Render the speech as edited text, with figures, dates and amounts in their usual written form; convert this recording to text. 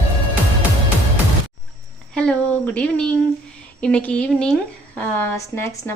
Hello, good evening. இன்றைக்கி evening snacks நான்.